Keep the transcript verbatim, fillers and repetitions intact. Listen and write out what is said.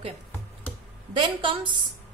Okay. Then comes.